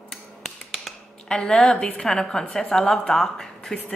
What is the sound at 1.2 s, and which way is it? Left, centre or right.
A woman's voice, centre.